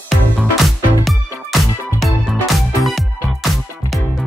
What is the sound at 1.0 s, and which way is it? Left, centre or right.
Music, centre.